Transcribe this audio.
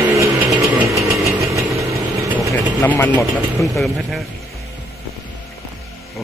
โอเคน้ำมันหมดแล้วเพิ่งเติมแท้ๆ